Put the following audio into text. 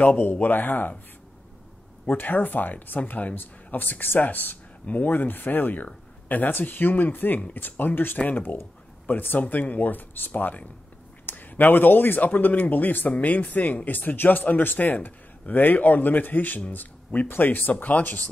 Double what I have. We're terrified sometimes of success more than failure. And that's a human thing. It's understandable, but it's something worth spotting. Now, with all these upper limiting beliefs, the main thing is to just understand they are limitations we place subconsciously.